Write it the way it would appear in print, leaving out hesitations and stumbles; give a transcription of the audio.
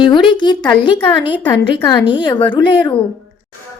శివుడికి తల్లి కాని తండ్రి కాని ఎవరూ లేరు.